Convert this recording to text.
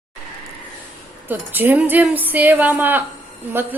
તો જેમ જેમ સેવ આમાં મતલબ.